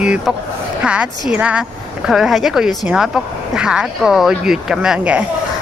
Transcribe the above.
預 book 下一次啦。佢係一個月前可以 book 下一個月咁樣嘅。